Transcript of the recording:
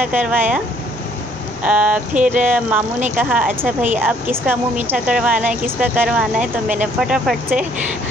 करवाया। फिर मामू ने कहा अच्छा भाई अब किसका मुंह मीठा करवाना है, किसका करवाना है। तो मैंने फटाफट से।